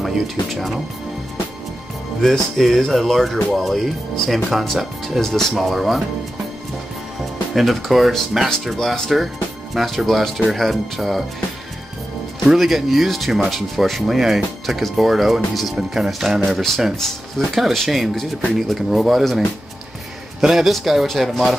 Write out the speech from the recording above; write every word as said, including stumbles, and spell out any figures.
My YouTube channel. This is a larger WALL-E, same concept as the smaller one. And of course, Master Blaster. Master Blaster hadn't uh, really gotten used too much, unfortunately. I took his board out and he's just been kind of standing there ever since. So it's kind of a shame because he's a pretty neat looking robot, isn't he? Then I have this guy, which I haven't modified.